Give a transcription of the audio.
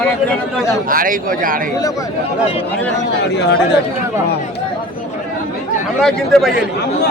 আড়াই গজ, আড়াই। আমরা কিনতে পাই।